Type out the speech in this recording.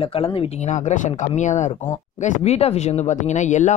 கலந்து விட்டிங்கன்னா அக்ரஷன் கம்மியாக தான் இருக்கும். Guys, beta fish வந்து பார்த்தீங்கன்னா எல்லா